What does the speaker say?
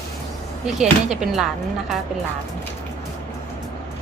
พี่เคนนี่จะเป็นหลานนะคะ เป็นหลาน